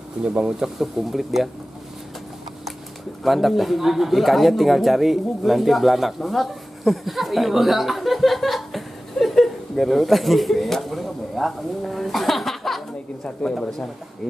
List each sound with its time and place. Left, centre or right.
0.2 s speech: right
0.6 s speech: centre
3.3 s speech: centre